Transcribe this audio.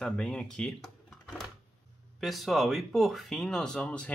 Tá bem aqui. Pessoal, e por fim nós vamos